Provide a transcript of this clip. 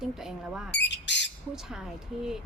ตัวเองแล้วว่า ผู้ชายที่